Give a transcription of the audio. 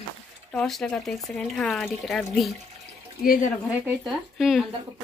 Torch लगाते एक second. हाँ दिख रहा है अभी। ये जरा भरे कहीं तो अंदर को।